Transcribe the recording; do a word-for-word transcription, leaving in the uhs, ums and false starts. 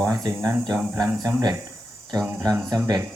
อให้สิ่งนั้นจงพลันสำเร็จ จงพลันสำเร็จ